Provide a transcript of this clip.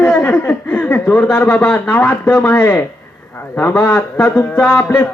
जोरदार बाबा, नावात दम आहे. थांबा, आता तुमचा आपले.